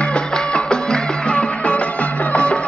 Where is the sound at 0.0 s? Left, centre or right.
Left.